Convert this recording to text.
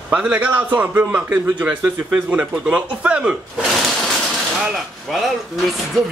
Parce que les gars là sont un peu manqués un peu du respect sur Facebook, n'importe comment. Ferme. Voilà, voilà le studio.